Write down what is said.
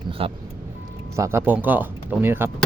นะครับ ฝากระโปรงก็ตรงนี้นะครับ